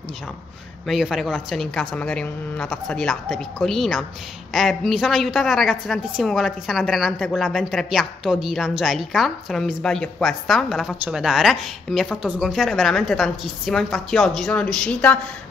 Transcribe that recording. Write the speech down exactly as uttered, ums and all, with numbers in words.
Diciamo, meglio fare colazione in casa, magari una tazza di latte piccolina. Eh, mi sono aiutata, ragazze, tantissimo con la tisana drenante, quella a ventre piatto di L'Angelica, se non mi sbaglio è questa, ve la faccio vedere, e mi ha fatto sgonfiare veramente tantissimo. Infatti oggi sono riuscita